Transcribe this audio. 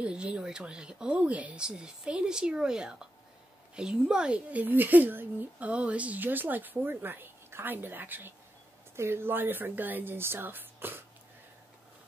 January 22nd. Okay, this is Fantasy Royale. As you might, if you guys like me, oh, this is just like Fortnite. Kind of, actually. There's a lot of different guns and stuff.